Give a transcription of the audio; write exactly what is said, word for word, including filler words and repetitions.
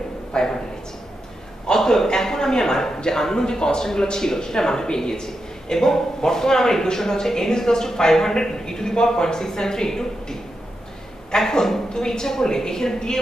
Five hundred লিখছি। অতএব এখন আমি আমার যে আননোন যে কনস্ট্যান্টগুলো ছিল সেটা মানটা পেয়ে গিয়েছি এবং বর্তমানে আমার ইকুয়েশনটা হচ্ছে N is equals to five hundred e to the power point six nine three into t। এখন তুমি ইচ্ছা করলে এখানে টি।